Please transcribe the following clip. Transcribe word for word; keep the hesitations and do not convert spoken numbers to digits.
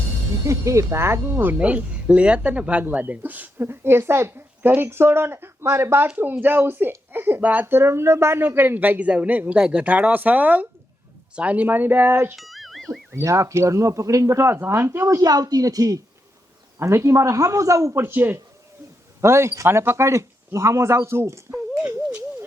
ભાગવું નહીં, લે તને ભાગવા દે. એ સાહેબ, ઘડીક છોડો ને, મારે બાથરૂમ જવું છે. બાથરૂમ નો બાનું કરીને ભાગી જાવ નહીં, હું કાંઈ ગધાડો છો? સાની માની બેસ. એટલે આ કેરનો પકડીને બેઠો, આ જાન તે હજી આવતી નથી. આ નક્કી મારે હામો જવું પડશે. હઈ, આને પકડ, હું હામો જાઉં છું.